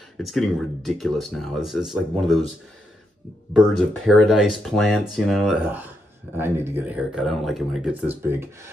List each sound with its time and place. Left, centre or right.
0.2 s speech: centre
3.5 s speech: centre